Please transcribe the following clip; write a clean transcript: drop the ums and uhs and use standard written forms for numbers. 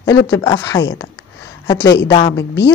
اللي بتبقى في حياتك. هتلاقي دعم كبير.